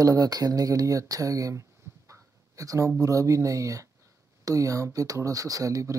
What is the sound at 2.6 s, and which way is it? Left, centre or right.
Speech, right.